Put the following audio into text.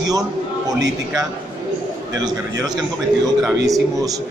Política de los guerrilleros que han cometido gravísimos